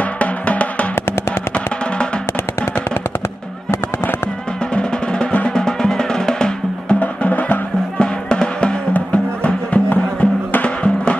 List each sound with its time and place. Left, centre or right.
0.2 s music: left
4.7 s music: centre
7.0 s music: left
8.0 s music: centre
8.9 s music: left